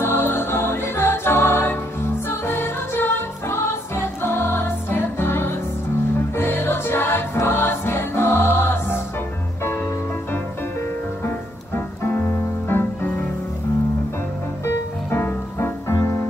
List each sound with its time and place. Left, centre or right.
0.0 s music: left
11.2 s music: left
15.0 s music: left